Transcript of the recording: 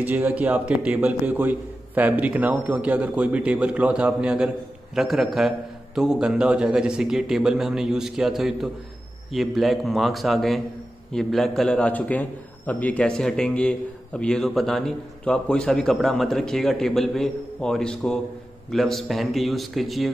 लीजिएगा कि आपके टेबल पे कोई फैब्रिक ना हो, क्योंकि अगर कोई भी टेबल क्लॉथ आपने अगर रख रखा है तो वो गंदा हो जाएगा। जैसे कि ये टेबल में हमने यूज़ किया था तो ये ब्लैक मार्क्स आ गए हैं, ये ब्लैक कलर आ चुके हैं। अब ये कैसे हटेंगे अब ये तो पता नहीं। तो आप कोई सा भी कपड़ा मत रखिएगा टेबल पे और इसको ग्लव्स पहन के यूज़ कीजिए।